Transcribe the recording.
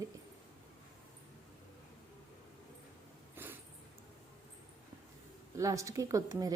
లాస్ట్కి కొత్తిమీర.